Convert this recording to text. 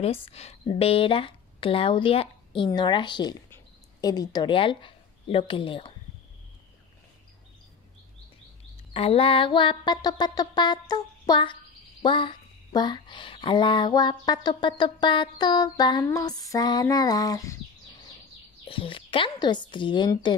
Vera, Claudia y Nora Gil. Editorial Lo que leo. Al agua, pato, pato, pato, cuá, cuá, cuá. Al agua, pato, pato, pato, vamos a nadar. El canto estridente.